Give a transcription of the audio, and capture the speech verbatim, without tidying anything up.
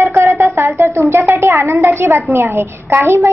करत असाल तर तुमच्यासाठी आनंदाची बातमी आहे. काही.